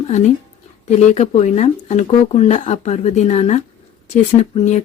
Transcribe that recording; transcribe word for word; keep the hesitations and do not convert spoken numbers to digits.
అని తెలియకపోయినా అనుకోకుండా ఆ పర్వదినాన చేసిన పుణ్య.